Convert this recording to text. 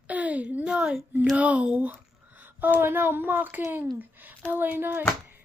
Knight, no. Oh, and now mocking LA Knight.